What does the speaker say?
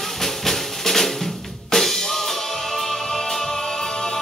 (no speech)